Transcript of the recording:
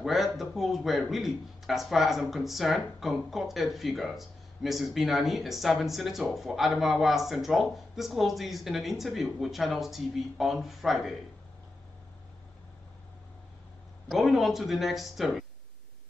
Where the polls were really, as far as I'm concerned, concocted figures. Mrs. Binani, a serving senator for Adamawa Central, disclosed this in an interview with Channels TV on Friday. Going on to the next story.